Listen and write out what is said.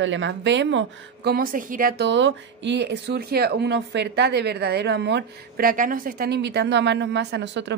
Problemas. Vemos cómo se gira todo y surge una oferta de verdadero amor, pero acá nos están invitando a amarnos más a nosotros.